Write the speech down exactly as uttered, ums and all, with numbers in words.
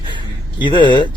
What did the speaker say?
ഇത്.